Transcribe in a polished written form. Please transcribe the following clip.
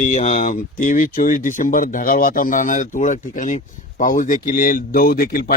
23-24 डिसेंबर ढगाळ वातावरण राहणार आहे. तुरळक ठिकाणी पाऊस देखील येईल, दव देखील.